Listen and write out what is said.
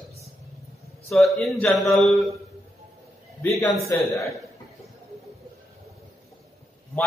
So in general, we can say that.